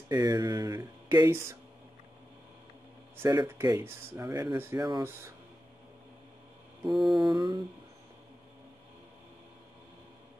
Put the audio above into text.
El case, select case. A ver, necesitamos un.